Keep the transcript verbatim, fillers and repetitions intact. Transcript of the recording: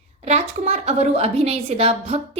ರಾಜ್ಕುಮಾರ್ ಅವರು ಅಭಿನಯಿಸಿದ ಭಕ್ತಿ.